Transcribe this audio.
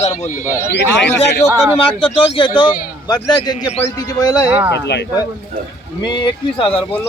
बोलले. तुम्ही किती सांगितलं? उद्या जो कमी मागतो तोच घेतो. बदलाय त्यांचे पलटीचे बैल आहे. बदलाय. मी 21,000 बोललो.